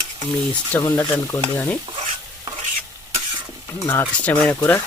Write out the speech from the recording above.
మీ ఇష్టం ఉన్నట్టు అనుకోండి, కానీ నాకు ఇష్టమైన కూర.